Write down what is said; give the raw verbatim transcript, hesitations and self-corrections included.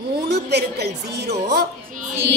மூணு பெருக்கல் ஜீரோ.